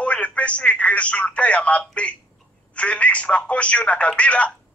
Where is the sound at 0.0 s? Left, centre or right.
Left.